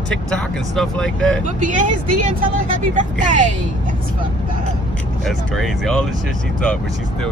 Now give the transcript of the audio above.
TikTok and stuff like that. But be in his DM telling happy birthday. That's fucked up. That's crazy. All the shit she talk, but she still